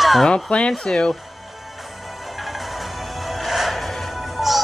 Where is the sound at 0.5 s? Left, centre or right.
Left.